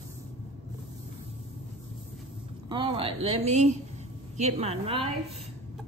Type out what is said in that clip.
All right, let me get my knife.